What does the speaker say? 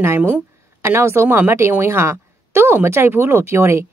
နိုင်ဘူး။အနောက်ဆုံးမှမတ်တင်ဝင်းဟာသူ့ကိုမကြိုက်ဘူးလို့ပြောတယ်။